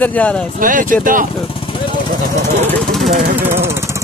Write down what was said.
किधर जा रहा है? पीछे देख।